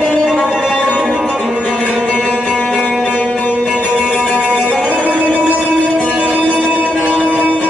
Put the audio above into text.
(no speech)